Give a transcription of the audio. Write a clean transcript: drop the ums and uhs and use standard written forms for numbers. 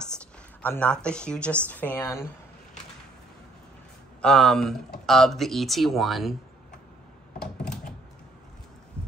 I'm not the hugest fan of the ET1.